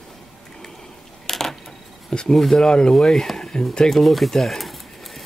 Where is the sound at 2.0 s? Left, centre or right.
Centre.